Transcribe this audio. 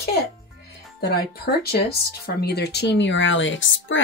kit that I purchased from either Temu or AliExpress.